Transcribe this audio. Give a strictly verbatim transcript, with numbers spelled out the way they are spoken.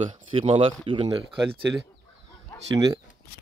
Firmalar, ürünleri kaliteli. Şimdi.